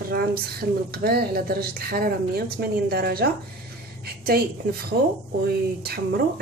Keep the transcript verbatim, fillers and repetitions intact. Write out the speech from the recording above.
الفران مسخن من قبل على درجه الحرارة مية وثمانين درجه حتى يتنفخوا ويتحمروا.